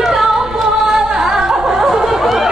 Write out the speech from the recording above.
高波了。